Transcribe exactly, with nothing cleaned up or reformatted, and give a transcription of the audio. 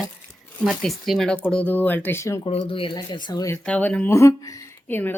ಮತ್ತು ಇಸ್ತ್ರಿ ಮಾಡೋಕೆ ಕೊಡೋದು, ಅಲ್ಟ್ರೇಷನ್ ಕೊಡೋದು, ಎಲ್ಲ ಕೆಲಸಗಳು ಇರ್ತಾವೆ ನಮ್ಮ. ಏನು ಮಾಡೋದು.